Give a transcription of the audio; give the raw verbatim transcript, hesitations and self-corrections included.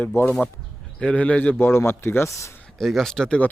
এর বড় মাত এর হলে এই যে বড় মাতৃ গাছ, এই গাছটাতে গত।